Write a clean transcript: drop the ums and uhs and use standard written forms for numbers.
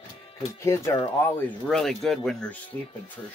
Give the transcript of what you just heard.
Because kids are always really good when they're sleeping for